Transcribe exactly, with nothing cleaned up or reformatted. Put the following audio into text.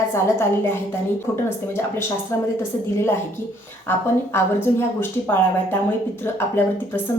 चालत आलेल्या आहेत आणि खोटं नसते. म्हणजे आपल्या शास्त्रामध्ये तसं दिलेलं आहे की आपण आवर्जून ह्या गोष्टी पाळाव्या, त्यामुळे पितृ आपल्यावरती प्रसन्न.